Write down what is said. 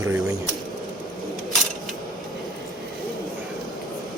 Гривень.